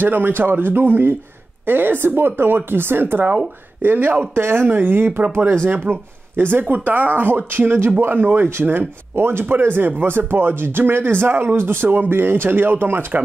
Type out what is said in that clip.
Geralmente a hora de dormir. Esse botão aqui central, ele alterna aí para, por exemplo, executar a rotina de boa noite, né? Onde, por exemplo, você pode dimerizar a luz do seu ambiente ali automaticamente.